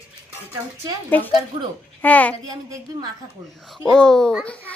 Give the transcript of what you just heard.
এটা হচ্ছে লঙ্কার গুঁড়ো। হ্যাঁ। এটা দিয়ে আমি দেখবি মাখা করবো। ও।